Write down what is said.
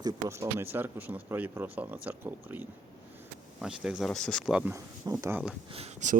Православної церкви, що насправді Православна церква України. Бачите, як зараз все складно. Ну та, але все.